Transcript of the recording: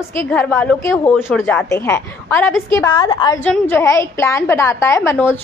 उसके घर वालों के होश उड़ जाते हैं। और अब इसके बाद अर्जुन जो है एक प्लान बनाता है मनोज।